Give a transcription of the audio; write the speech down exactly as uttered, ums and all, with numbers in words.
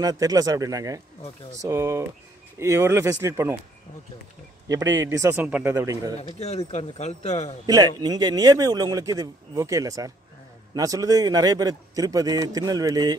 தெரில சார் அப்படின்னாங்க. Okay. So ஓரளவு ஃபெசிலிட் பண்ணுவோம். ஓகே ஓகே எப்படி டிசாசன் பண்ணுறது அப்படிங்கிறது. எனக்கே அது கொஞ்சம் கழுத்தை. இல்லை, நீங்கள் நியர்பை உள்ளவங்களுக்கு இது ஓகே இல்லை சார். நான் சொல்றது நிறைய பேர் திருப்பதி, திருநெல்வேலி.